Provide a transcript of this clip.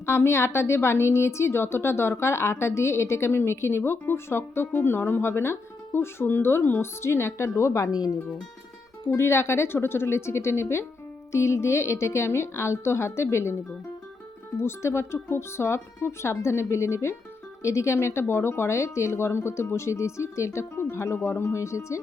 আমি আটা দিয়ে বানিয়ে নিয়েছি, যতটা দরকার আটা দিয়ে এটাকে আমি মেখে নিব। খুব শক্ত, খুব নরম হবে না, খুব সুন্দর মসৃণ একটা ডো বানিয়ে নেব। পুরির আকারে ছোট ছোট লেচি কেটে নেবে। তিল দিয়ে এটাকে আমি আলতো হাতে বেলে নেব। বুঝতে পারছো, খুব সফট, খুব সাবধানে বেলে নেবে। এদিকে আমি একটা বড় কড়াইয়ে তেল গরম করতে বসিয়ে দিয়েছি। তেলটা খুব ভালো গরম হয়ে এসেছে।